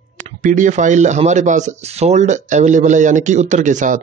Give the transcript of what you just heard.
PDF file हमारे पास sold available है, यानी कि उत्तर के साथ।